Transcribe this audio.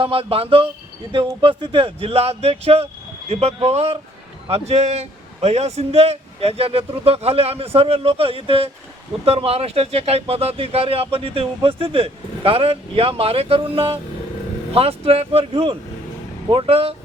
समाज बांधव इथे उपस्थित आहे. जिल्हा अध्यक्ष दीपक पवार, आमचे भैया शिंदे यांच्या नेतृत्वाखाली आम्ही सर्व लोक इथे उत्तर महाराष्ट्राचे काही पदाधिकारी आपण इथे उपस्थित आहे. कारण या मारेकरूंना फास्ट ट्रॅकवर घेऊन कोर्ट.